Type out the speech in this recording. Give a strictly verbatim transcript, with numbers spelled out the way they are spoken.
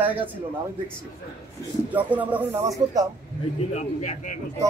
জায়গা ছিল না, আমি দেখছি যখন আমরা ওখানে নামাজ পড়তাম।